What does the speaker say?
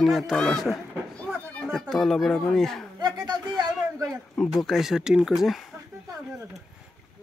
यहाँ तल छ, यहाँ तलबाट पनि बोकाइ छ टिनको चाहिँ।